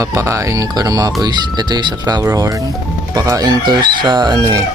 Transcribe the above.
Pakain ko ng mga kuys. Ito yung sa flower horn. Pakain to sa ano eh.